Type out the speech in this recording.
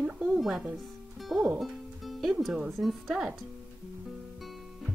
In all weathers, or indoors instead.